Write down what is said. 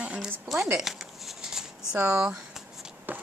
And just blend it. So.